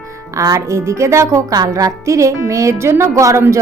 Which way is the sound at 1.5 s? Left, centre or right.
Right.